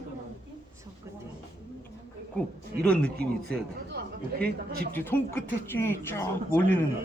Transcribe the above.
꼭 이런 느낌이 있어야 돼. 오케이? 집중 손끝에 쭉 몰리는.